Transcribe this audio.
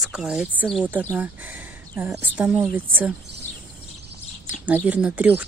Распускается, вот она становится, наверное, трех.